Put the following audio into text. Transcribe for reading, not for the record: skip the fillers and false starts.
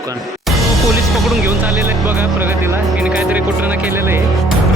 Police पकडून घेऊन चाललेले आहेत बघा प्रगतीला. हिने काहीतरी कुठं केलेलं आहे.